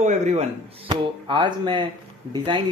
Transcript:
Everyone, सो आज मैं design.